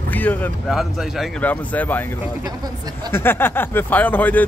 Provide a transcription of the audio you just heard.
Wer hat uns eigentlich eingeladen? Wir haben uns selber eingeladen. Wir feiern heute.